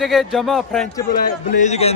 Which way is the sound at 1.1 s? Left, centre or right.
Left.